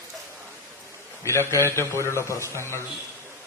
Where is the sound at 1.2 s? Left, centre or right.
Left.